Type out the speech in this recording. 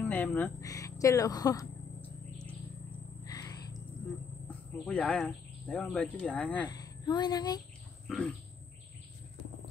Nem nữa. Chơi lụa. Không có giải à? Để con bên chút giải ha. Thôi ăn đi.